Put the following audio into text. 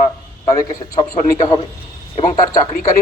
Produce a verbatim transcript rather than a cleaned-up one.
তাদেরকে স্বেচ্ছা অবসর নিতে হবে এবং তার চাকরিকালীন।